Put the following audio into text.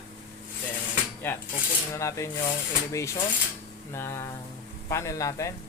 Then, yan, kukunin na natin yung elevation ng panel natin.